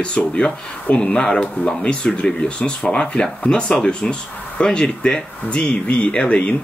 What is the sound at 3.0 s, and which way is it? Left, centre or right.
Speech, centre.